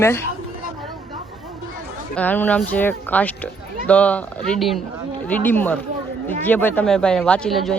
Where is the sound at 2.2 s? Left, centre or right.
Centre.